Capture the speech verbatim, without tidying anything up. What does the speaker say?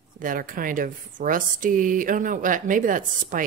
that are kind of rusty. Oh no, maybe that's spiked.